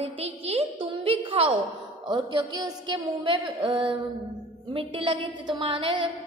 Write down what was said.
थी कि तुम भी खाओ, और क्योंकि उसके मुंह में मिट्टी लगी थी तो माँ ने।